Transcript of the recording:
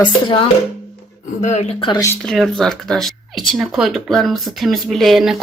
Sıra böyle karıştırıyoruz arkadaşlar. İçine koyduklarımızı temiz bir leğene.